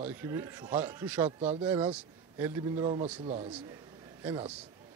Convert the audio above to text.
Şu şartlarda en az 50 bin lira olması lazım. En az.